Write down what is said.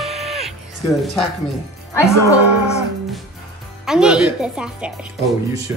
It's gonna attack me. I suppose. I'm gonna eat this after. Oh, you should.